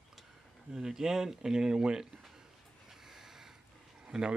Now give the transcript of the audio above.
And again, and then it went. And now we